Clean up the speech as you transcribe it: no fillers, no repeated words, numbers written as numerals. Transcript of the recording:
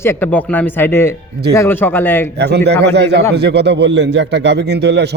একটা বকনা আমি সাইডে দেখা গেলো সকালে এখন দেখা যায় যে আপনি যে কথা বললেন যে একটা গাভী কিনতে হলে।